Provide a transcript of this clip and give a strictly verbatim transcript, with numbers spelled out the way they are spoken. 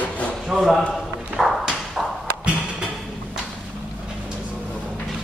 Shoulder.